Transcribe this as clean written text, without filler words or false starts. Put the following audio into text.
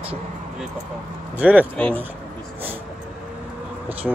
Дверь попал. Дверь? Дверь. Значи.